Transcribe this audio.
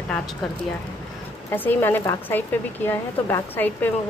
Attach कर दिया है। ऐसे ही मैंने बैक साइड पे भी किया है। तो बैक साइड पे।